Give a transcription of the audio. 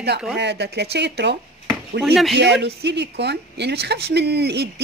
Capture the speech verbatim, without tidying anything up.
هذا هذا ثلاثة يترو، والايد ديالو سيليكون، يعني ما تخافش من.